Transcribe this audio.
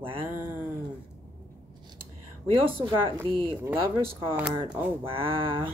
Wow. We also got the Lover's card. Oh, wow.